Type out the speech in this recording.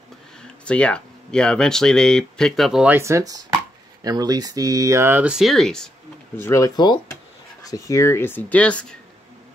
So yeah, eventually they picked up the license and released the series. It was really cool. So here is the disc.